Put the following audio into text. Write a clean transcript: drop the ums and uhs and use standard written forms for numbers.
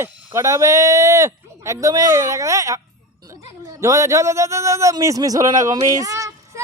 কটা হবে? একদমই মিস, মিস হলো না গো, মিস।